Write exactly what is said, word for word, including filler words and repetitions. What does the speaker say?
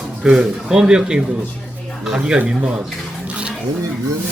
그 컬럼비아 킹도 가기가 민망하지. 아니, 유연해.